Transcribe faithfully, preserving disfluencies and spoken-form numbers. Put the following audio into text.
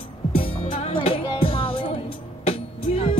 Play the game already.